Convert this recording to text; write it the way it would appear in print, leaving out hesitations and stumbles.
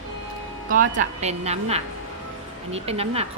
ก็จะเป็นน้ำหนัก อันนี้เป็นน้ำหนัก